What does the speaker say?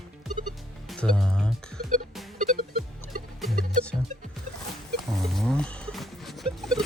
Так. Дивіться. Ага.